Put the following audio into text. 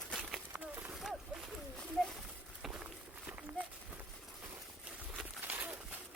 하나, 둘, 옳지. 넷, 넷.